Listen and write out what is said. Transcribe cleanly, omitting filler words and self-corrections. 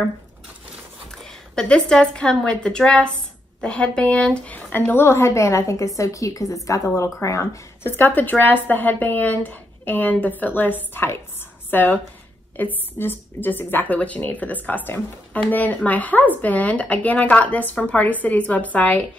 But this does come with the dress, the headband, and the little headband I think is so cute because it's got the little crown. So it's got the dress, the headband, and the footless tights. So it's just exactly what you need for this costume. And then my husband, again, I got this from Party City's website.